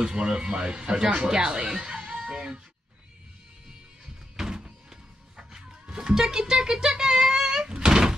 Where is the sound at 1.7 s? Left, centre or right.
Centre.